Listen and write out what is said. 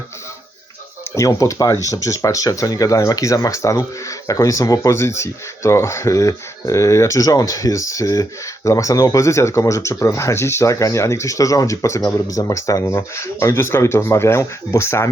Ją podpalić. No przecież patrzcie, co oni gadają, jaki zamach stanu, jak oni są w opozycji, to znaczy rząd jest, zamach stanu opozycja tylko może przeprowadzić, tak, a nie ktoś, kto rządzi, po co miałby robić zamach stanu, no. Oni Tuskowi to wmawiają, bo sami